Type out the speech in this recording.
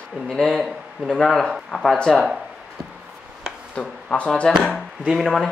Intinya minuman lah, apa aja. Tuh, langsung aja di minumannya.